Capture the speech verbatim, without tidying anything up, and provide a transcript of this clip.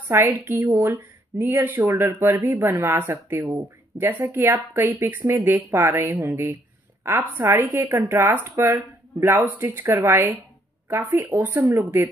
Side की whole near shoulder पर भी बनवा सकते हो, जैसा कि आप कई पिक्स में देख पा रहे होंगे। आप साड़ी के कंट्रास्ट पर ब्लाउज स्टिच करवाए, काफी औसम लुक देता।